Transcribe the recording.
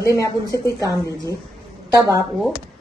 में आप उनसे कोई काम लीजिए, तब आप वो।